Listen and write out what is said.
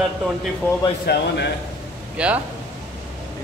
24/7 है। क्या?